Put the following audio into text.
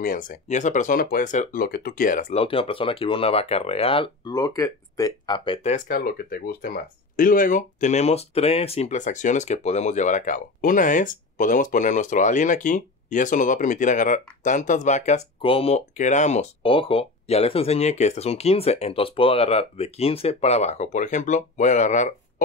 Comience. Y esa persona puede ser lo que tú quieras. La última persona que vio una vaca real, lo que te apetezca, lo que te guste más. Y luego tenemos tres simples acciones que podemos llevar a cabo. Una es, podemos poner nuestro alien aquí y eso nos va a permitir agarrar tantas vacas como queramos. Ojo, ya les enseñé que este es un 15, entonces puedo agarrar de 15 para abajo. Por ejemplo, voy a agarrar